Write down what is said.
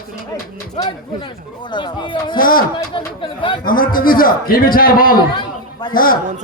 Sir, আমার একটা বিচার। কি বিচার বল? স্যার।